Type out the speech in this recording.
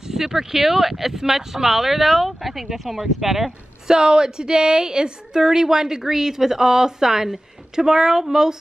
Super cute. It's much smaller though. I think this one works better. So today is 31 degrees with all sun. Tomorrow,